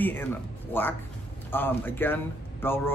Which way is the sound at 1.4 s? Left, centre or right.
Centre.